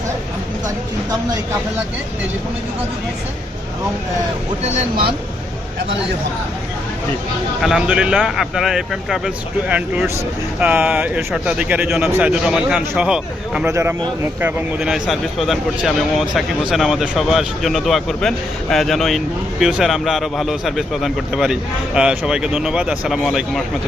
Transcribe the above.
আমি কিন্তু আগে চিনতাম না এই কাফেলাকে, টেলিফোনে যোগাযোগ হয়েছে এবং হোটেলের মান এভারেজে ভালো। জি, আলহামদুলিল্লাহ। আপনারা FM travels and tours এর স্বত্বাধিকারী জনাব সাইদুর রহমান খান সহ আমরা যারা মক্কা এবং মদিনায় সার্ভিস প্রদান করছি, আমি মোহাম্মদ সাকিব হোসেন, আমাদের সবার জন্য দোয়া করবেন যেন ইন ফিউচার আমরা আরও ভালো সার্ভিস প্রদান করতে পারি। সবাইকে ধন্যবাদ। আসসালামু আলাইকুম রহমতুল্লাহ।